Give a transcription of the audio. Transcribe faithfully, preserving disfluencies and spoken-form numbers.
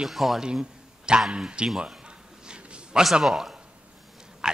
You're calling Tantima. First of all, I